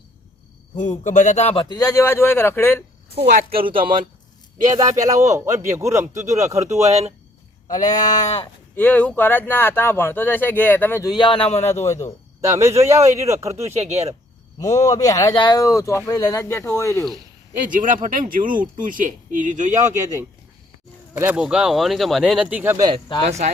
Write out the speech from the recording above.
હું કે બધા તમારા ભત્રીજા જેવા જ હોય કે રખડેલ? શું વાત કરું તમને, 2 દા પેલા ઓ ભેગું રમતું તું, રખડતું હોય ને. અલે એ એવું કરે જ ના, તમે ભણતો જશે ઘેર, તમે જોઈ આવો ના મનાતું હોય તો. તમે જોઈ આવો, એ રખડતું છે ઘેર. હું અભી હાલ જ આવ્યો, ચોપડી લઈને જ બેઠો હોય રહ્યો. એ જીવડા ફટે એમ જીવડું ઉઠતું છે, એ જોઈ આવો કે જઈને. અરે બોગા, હોવાની તો મને નથી ખબર. સાહેબ.